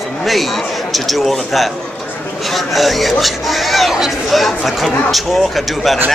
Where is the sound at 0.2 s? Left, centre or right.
Centre.